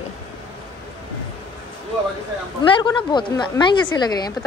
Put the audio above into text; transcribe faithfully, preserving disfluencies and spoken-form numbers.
मेरे को ना बहुत महंगे से लग रहे हैं, पता।